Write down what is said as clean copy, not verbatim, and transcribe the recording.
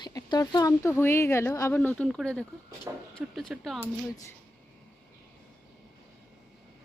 একতরফা আম তো হয়েই গেল, আবার নতুন করে দেখো ছোট্ট ছোট্ট আম হয়েছে।